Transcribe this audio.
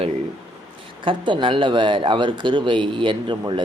கர்த்தர் நல்லவர், அவர் கிருபை என்றும் உள்ளது.